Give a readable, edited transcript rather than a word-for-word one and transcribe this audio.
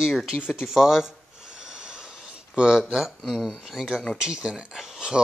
Or T55, but that ain't got no teeth in it. So.